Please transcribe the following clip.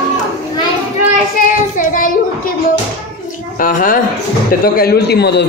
Maestro, ese será el último. Ajá, te toca el último.